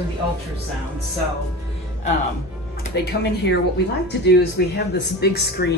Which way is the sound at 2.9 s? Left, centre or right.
Left.